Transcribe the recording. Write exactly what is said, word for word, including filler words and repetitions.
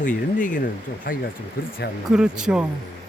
이런 얘기는 좀 하기가 좀 그렇지 않나. 그렇죠.